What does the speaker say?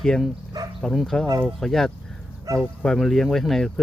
คียงฝั่งนู้นเขาเอาขออนุญาตเอาควายมาเลี้ยงไว้ข้างในเพื่อ